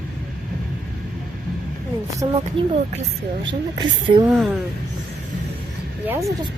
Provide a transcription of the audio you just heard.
Блін, в тому окні було красиво, вже не красиво. Я зараз.